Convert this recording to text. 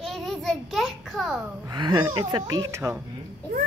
It is a gecko. It's a beetle.